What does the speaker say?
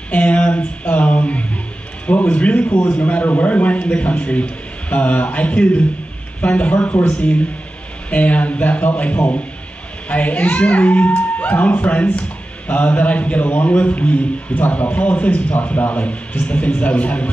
And what was really cool is no matter where I went in the country, I could find the hardcore scene, and that felt like home. I instantly found friends that I could get along with. We talked about politics, we talked about like just the things that we had in